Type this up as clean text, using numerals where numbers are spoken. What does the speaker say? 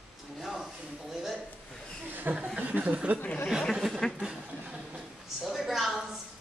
I know, can you believe it? Sylvia Browne's.